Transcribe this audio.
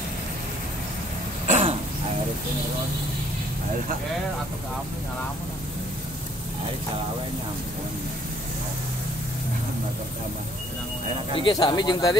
Air itu nyerot. Ayo. Atau ke ampun ngalamun. Air salawe nyampun. Pertama. Iki sami jeung tadi.